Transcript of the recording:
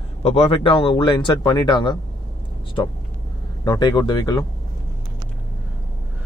இப்போ பர்ஃபெக்டாக அவங்க உள்ளே இன்சர்ட் பண்ணிட்டாங்க. Stop. Now take out the vehicle.